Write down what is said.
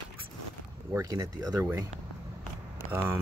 Working it the other way.